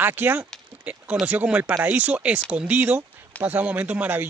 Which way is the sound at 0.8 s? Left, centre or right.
Centre.